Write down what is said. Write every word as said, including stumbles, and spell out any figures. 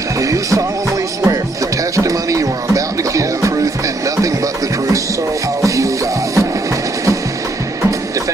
Do you solemnly swear the testimony you are about to give, the truth and nothing but the truth? So help you God.